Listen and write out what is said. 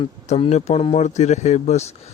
તમને પણ મળતી રહે. બસ.